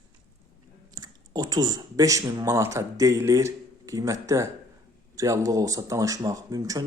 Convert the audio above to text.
35 min manata deyilir. Qiymətdə reallıq olsa danışmaq mümkündür.